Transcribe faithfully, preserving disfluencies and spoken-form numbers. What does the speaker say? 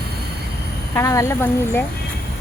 കാണാൻ നല്ല ഭംഗിയില്ലേ?